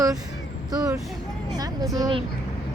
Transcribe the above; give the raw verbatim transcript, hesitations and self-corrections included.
Dur. Dur. Ben durdurayım.